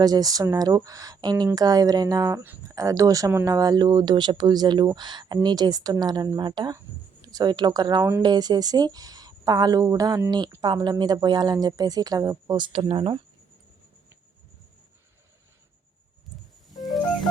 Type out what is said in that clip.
చేస్తున్నారు. అండ్ ఇంకా ఎవరైనా దోషం ఉన్న వాళ్ళు దోష పూజలు అన్నీ చేస్తున్నారనమాట. సో ఇట్లా ఒక రౌండ్ వేసేసి పాలు కూడా అన్నీ పాముల మీద పోయాలని చెప్పేసి ఇట్లా పోస్తున్నాను.